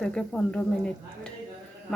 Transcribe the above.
থেকে 15 মিনিট।